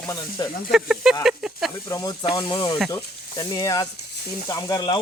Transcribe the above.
नंतर. हा, आम्ही प्रमोद चव्हाण म्हणून ओळखतो. त्यांनी हे आज तीन कामगार लावून.